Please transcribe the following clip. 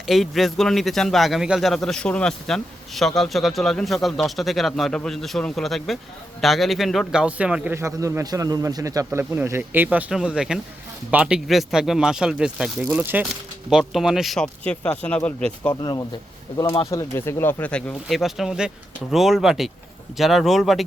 এই ড্রেসগুলো নিতে চান বা আগামীকাল যারা আপনারা শোরুমে আসতে চান, সকাল সকাল চলে আসবেন। সকাল 10টা থেকে রাত 9টা পর্যন্ত শোরুম খোলা থাকবে। ঢাকা এলিফেন্ট রোড, গাউসিয়া মার্কেটের সাথে নূর ম্যানশন আর নূর ম্যানশনের চারতলায় পূর্ণিমা। এই পাঁচটার মধ্যে দেখেন বাটিক ড্রেস থাকবে, মার্শাল ড্রেস থাকবে। এগুলো হচ্ছে বর্তমানে সবচেয়ে ফ্যাশনেবল ড্রেস কটনের মধ্যে। এগুলো মার্শালের ড্রেস, এগুলো অফারে থাকবে। এবং এই পাঁচটার মধ্যে রোল বাটিক, যারা রোল বাটিক।